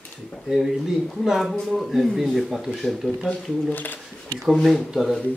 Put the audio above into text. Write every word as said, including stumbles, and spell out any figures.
Sì, e l'incunabulo è il millequattrocentottantuno, il commento alla